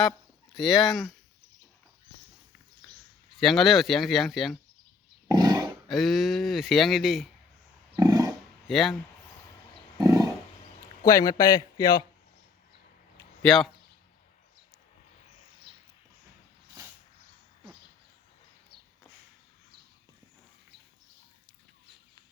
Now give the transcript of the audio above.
บ เสียง เสียงก็เร็ว เสียง เสียง เสียง เออ เสียงดีๆ เสียง กล้วยหมดไป เพียว เพียว